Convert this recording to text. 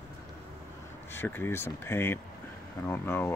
Sure could use some paint. I don't know.